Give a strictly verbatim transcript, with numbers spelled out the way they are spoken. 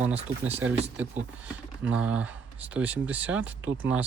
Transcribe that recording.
Наступний сервіс типу на сто вісімдесят. Тут у нас.